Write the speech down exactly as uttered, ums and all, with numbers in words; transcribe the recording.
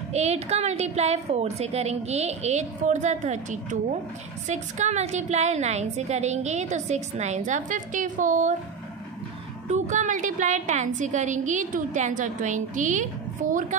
Eight का multiply four से करेंगे, एट फोर ज़ा thirty two. Six का मल्टीप्लाई नाइन से करेंगे तो सिक्स नाइन ज़ा fifty four. To का मल्टीप्लाई टेन से करेंगे, टू टेन ज़ा ट्वेंटी। फोर का।